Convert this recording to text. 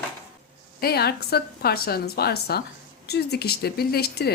Eğer kısa parçalarınız varsa düz dikişle birleştirerek.